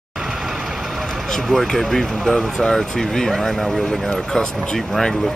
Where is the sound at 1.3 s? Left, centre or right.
Centre.